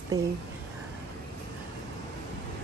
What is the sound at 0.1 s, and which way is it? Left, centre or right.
Speech, centre.